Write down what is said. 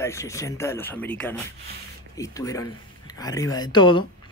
Del 60 de los americanos y estuvieron arriba de todo.